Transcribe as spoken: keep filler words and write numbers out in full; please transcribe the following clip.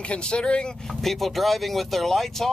Considering people driving with their lights on.